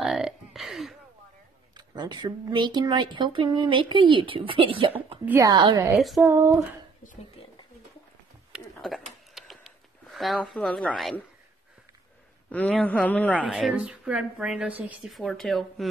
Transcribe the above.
Thanks for helping me make a YouTube video. Yeah, okay, so just make the end. Okay. Well, subscribe. Make sure to subscribe Brando64 too.